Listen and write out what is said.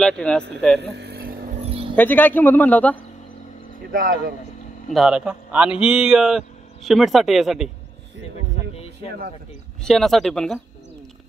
Platina असली tyre ना. ह्याची काय किंमत म्हणला होता? ही 10,000. 10ला का? आणि ही सिमेंटसाठी, यासाठी, शेणासाठी पण का?